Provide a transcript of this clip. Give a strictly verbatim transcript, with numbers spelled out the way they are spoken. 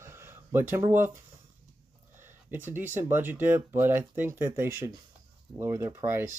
But Timberwolf, it's a decent budget dip, but I think that they should lower their price.